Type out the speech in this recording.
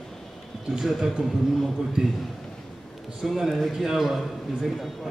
Tozwi ata compromis moko te. Songa nayaki awa ezalaki.